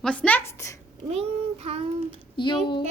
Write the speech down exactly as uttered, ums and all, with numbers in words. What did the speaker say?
What's next? Ming Tang. Yo.